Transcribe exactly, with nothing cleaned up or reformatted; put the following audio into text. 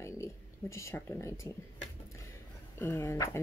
ninety, which is chapter nineteen. And I